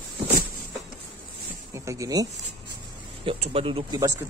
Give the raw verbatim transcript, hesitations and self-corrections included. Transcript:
Ini kayak gini. Yuk coba duduk di basket.